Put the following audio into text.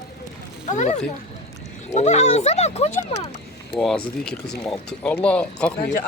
Dur bakayım. Baba ağza bak kocaman. O ağzı değil ki kızım altı. Allah kalkmıyor. Bence.